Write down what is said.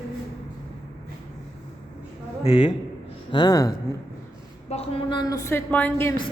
Neyi? Ha. Bakın buradan Nusret Mayın gemisi.